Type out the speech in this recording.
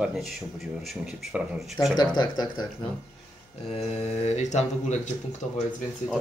Ładnie ci się obudziły roślinki, przepraszam, że ci Tak, no. I tam w ogóle, gdzie punktowo jest więcej, to